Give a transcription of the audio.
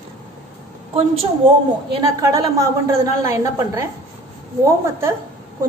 கொஞ்சம் ஓமம், ஏன்னா கடலை மாவுன்றதுனால நான் என்ன பண்ணுறேன், ஓமத்தை